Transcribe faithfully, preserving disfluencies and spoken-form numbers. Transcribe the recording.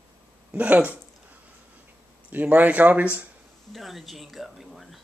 None. You buy any copies? Donna Jean got me one.